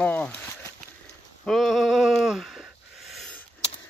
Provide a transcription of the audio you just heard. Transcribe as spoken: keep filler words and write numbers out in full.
Oh.